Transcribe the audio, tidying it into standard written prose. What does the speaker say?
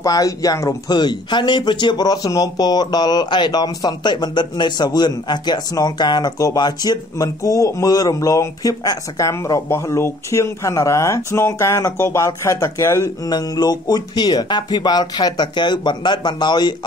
ប៉ាវយ៉ាងរំភើយ។ ហើយនេះប្រជាពលរដ្ឋសំណូមពរដល់ឯកឧត្តមសន្តិបណ្ឌិតនេតសាវឿន អគ្គស្នងការនគរបាលជាតិ មិនគួរមើលរំលងភាពអសកម្មរបស់លោកឈៀងផាណារ៉ា ស្នងការនគរបាលខេត្តតាកែវ និងលោកអ៊ូចភា អភិបាលខេត្តតាកែវ បណ្ដែតបណ្ដោយ។